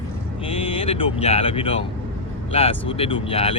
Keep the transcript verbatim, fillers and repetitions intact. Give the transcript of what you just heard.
เอ๊ะได้ดมยาแล้วพี่น้อง ล่าสุดได้ดมยา